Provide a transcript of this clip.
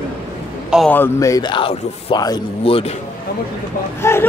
All made out of fine wood. I